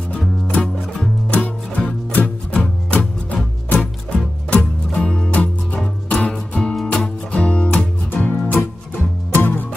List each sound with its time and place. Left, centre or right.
0.5 s music: left
7.7 s music: left